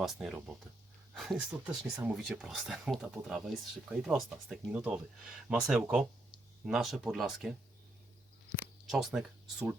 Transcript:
Własnej roboty. Jest to też niesamowicie proste, bo ta potrawa jest szybka i prosta. Stek minutowy. Masełko, nasze podlaskie, czosnek, sól.